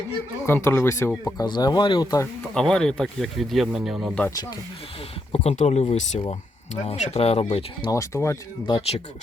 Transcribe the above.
Контроль висіву показує аварію, так як від'єднані воно датчики. По контролю висіву, що треба робити? Налаштувати датчик.